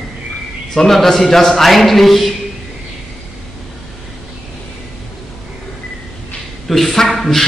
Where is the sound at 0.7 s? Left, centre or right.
Centre.